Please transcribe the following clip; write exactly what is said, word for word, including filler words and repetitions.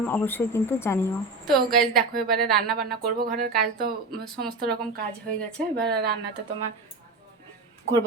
অবশ্যই কিন্তু জানিও। তো গাইজ দেখো, এবারে রান্না বান্না করবো। ঘরের কাজ তো সমস্ত রকম কাজ হয়ে গেছে, এবারে রান্নাতে তোমার করবো।